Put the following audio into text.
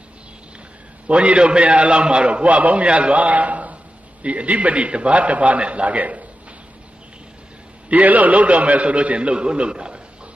ဘုန်းကြီးတို့ဘုရားအလောင်းမှာတော့ဘဝပေါင်းများစွာဒီအဓိပတိတပါးတပါးနဲ့လာခဲ့ဒီအလုပ်လုပ်တော့မယ်ဆိုလို့ရှိရင်လုပ်ကိုလုပ်တာပဲ။